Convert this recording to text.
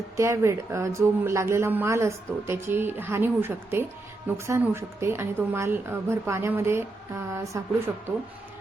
त्यावेळ जो लागलेला माल असतो त्याची हानी होऊ शकते, नुकसान होऊ शकते आणि तो माल भर पाण्यामध्ये सापडू शकतो.